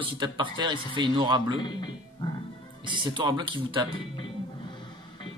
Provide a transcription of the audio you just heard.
Il tape par terre et ça fait une aura bleue. Et c'est cette aura bleue qui vous tape.